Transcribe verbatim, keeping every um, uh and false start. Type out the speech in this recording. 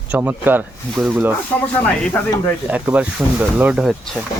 চমৎকার গরুগুলো। সমস্যা নাই, এটাতেই উঠাইতে। একেবারে সুন্দর লোড হচ্ছে।